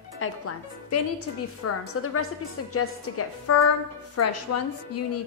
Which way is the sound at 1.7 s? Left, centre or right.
Left.